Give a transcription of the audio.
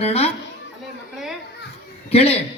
ಅಲ್ಲೇ ಮಕ್ಕಳೇ ಕೇಳಿ.